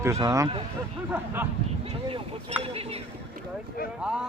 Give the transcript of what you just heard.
대3.